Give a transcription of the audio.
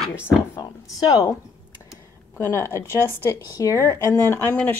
your cell phone. So I'm going to adjust it here, and then I'm going to